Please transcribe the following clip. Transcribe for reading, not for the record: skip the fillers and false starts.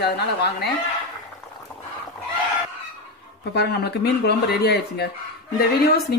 அதனால வாங்கினேன். இப்போ பாருங்க, நம்மளுக்கு மீன் குழம்பு ரெடி ஆயிடுச்சுங்க. இந்த வீடியோஸ்.